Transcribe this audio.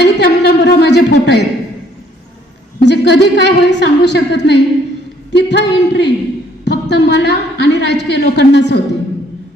त्या मुलांबरोबर माझे फोटो आहेत. म्हणजे कधी काय होईल सांगू शकत नाही. तिथं एंट्री फक्त मला आणि राजकीय लोकांनाच होती.